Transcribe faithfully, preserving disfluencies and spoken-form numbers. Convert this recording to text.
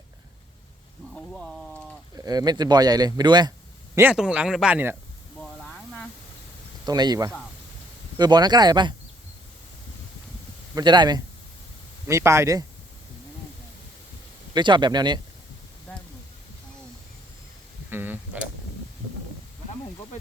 บ่อ เออไม่เป็นบ่อใหญ่เลยไปดูไหมเนี่ยตรงหลังบ้านนี่แหละ บ่อล้างนะ ตรงไหนอีกวะ เปล่า เออบ่อนั้นก็ได้ไป มันจะได้ไหมมีปลาอยู่ดิ ผมไม่แน่ใจ หรือชอบแบบแนวนี้ ได้หมดครับผม อืมไปแล้ว วันนั้นผมก็ไป